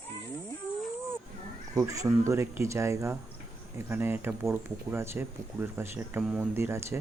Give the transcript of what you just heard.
খুব সুন্দর একটি জায়গা। এখানে একটা বড় পুকুর আছে। পুকুরের পাশে একটা মন্দির আছে।